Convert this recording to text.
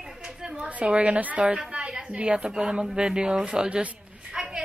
So we're gonna start. Di yata pwede mag-video, so I'll just